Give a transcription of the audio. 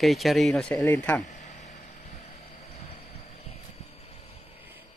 Cây cherry nó sẽ lên thẳng.